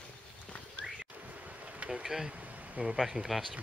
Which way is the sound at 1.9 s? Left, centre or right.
Centre.